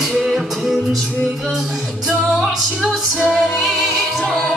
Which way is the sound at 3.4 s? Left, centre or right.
Centre.